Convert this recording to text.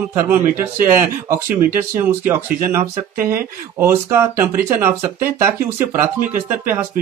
Thermometer से, oximeter से हम उसकी ऑक्सीजन नाप सकते हैं और उसका टेम्परेचर नाप सकते हैं, ताकि उसे प्राथमिक स्तर पे।